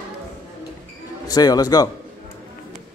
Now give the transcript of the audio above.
Sale, let's go.